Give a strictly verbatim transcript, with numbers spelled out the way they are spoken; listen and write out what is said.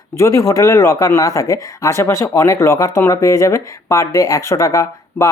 যদি হোটেলের লকার না থাকে, আশেপাশে অনেক লকার তোমরা পেয়ে যাবে, পার ডে একশো টাকা বা।